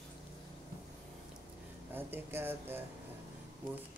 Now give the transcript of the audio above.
Ate Kat,